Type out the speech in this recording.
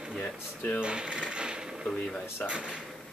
Yet still believe I suck.